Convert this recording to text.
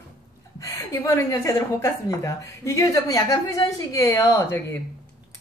이번은요 제대로 볶았습니다. 이게 조금 약간 퓨전식이에요. 저기.